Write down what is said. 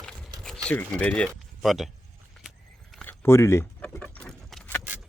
സുന്ദരിയെ പോട്ടെ, പോരൂലേ?